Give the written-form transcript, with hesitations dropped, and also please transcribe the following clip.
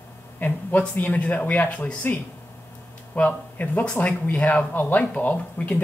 And what's the image that we actually see? Well, it looks like we have a light bulb. We can